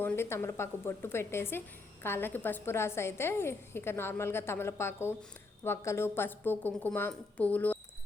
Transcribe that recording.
Only తమలపాకు బొట్టు పెట్టేసి కాళ్ళకి పసుపు రాసి అయితే ఇక నార్మల్గా తమలపాకు, వక్కలు, పసుపు, కుంకుమ, పువ్వులు.